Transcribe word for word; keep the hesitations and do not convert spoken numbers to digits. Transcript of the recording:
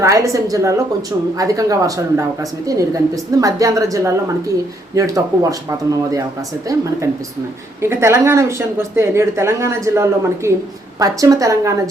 రాయలసీమ జిల్లాలో కొంచెం అధికంగా వర్షాలు ఉండే అవకాశం అయితే నేడు కనిపిస్తుంది. మధ్యాంధ్ర జిల్లాలో మనకి నేడు తక్కువ వర్షపాతం నమోదయ్యే అవకాశం అయితే మనకు కనిపిస్తున్నాయి. ఇంకా తెలంగాణ విషయానికి వస్తే నేడు తెలంగాణ జిల్లాలో మనకి పశ్చిమ తెలంగాణ.